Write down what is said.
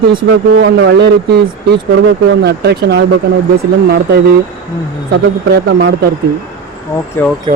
ತಿಳಿಸ್ಬೇಕು, ಒಂದು ಒಳ್ಳೆ ರೀತಿ ಸ್ಪೀಚ್ ಕೊಡಬೇಕು, ಒಂದು ಅಟ್ರಾಕ್ಷನ್ ಆಗ್ಬೇಕು ಅನ್ನೋ ಉದ್ದೇಶದಿಂದ ಮಾಡ್ತಾ ಇದೀವಿ. ಸತತ ಪ್ರಯತ್ನ ಮಾಡ್ತಾ ಇರ್ತೀವಿ. ಓಕೆ.